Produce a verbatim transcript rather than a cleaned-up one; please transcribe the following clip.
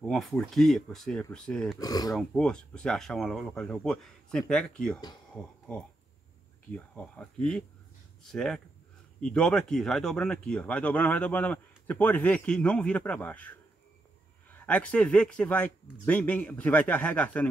Uma forquilha para você, para você, para você furar um poço, para você achar uma localizar um poço, você pega aqui, ó, ó, ó, aqui, ó, aqui, certo? E dobra aqui, vai dobrando aqui, ó, vai dobrando, vai dobrando. Você pode ver que não vira para baixo. Aí que você vê que você vai bem, bem, você vai ter arregaçando.